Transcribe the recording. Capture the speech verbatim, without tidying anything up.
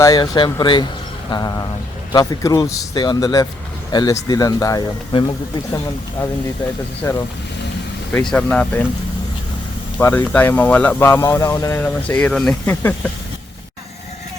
Tayo, syempre, ah, traffic rules, stay on the left. L S D lang tayo. May magpipace naman natin dito. Ito si Sir, oh. Pacer natin. Para di tayo mawala. Baka mauna-una na naman si Aaron eh.